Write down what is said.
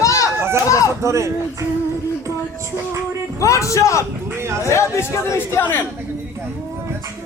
হাজার বছর ধরে। Good shot. 20 KG মিষ্টি আনেন।